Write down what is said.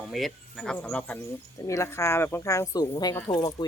2 เมตรนะครับสำหรับคันนี้ จะมีราคาแบบค่อนข้างสูงให้เขาโทรมาคุย